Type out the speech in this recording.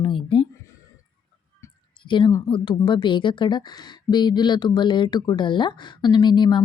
ಇದೆ. ಇದೇನು ತುಂಬ ಬೇಗ ಕಡ ಬೇಯುವುದಿಲ್ಲ, ತುಂಬ ಲೇಟು ಕೂಡ ಅಲ್ಲ. ಒಂದು ಮಿನಿಮಮ್.